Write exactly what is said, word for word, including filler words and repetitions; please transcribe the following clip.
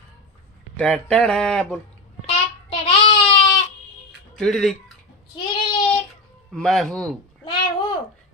टैटड़ा बोल। चिड़िलिक। चिड़िलिक। मैं हूँ। मैं हूँ।